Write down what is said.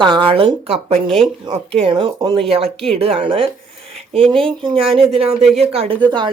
താളും കപ്പങ്ങയും ഒക്കെയാണ്. ഒന്ന് ഇളക്കിയിടുകയാണ്. ഇനി ഞാനിതിനകത്തേക്ക് കടുക്.